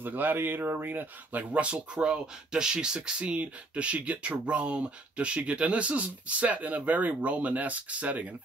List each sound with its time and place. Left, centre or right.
0.0 s speech: right